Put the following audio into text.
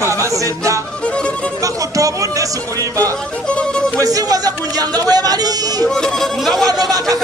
Abazedda bakutta obudde sikulimba wesiwaze kunjanga webali nga wano bataka.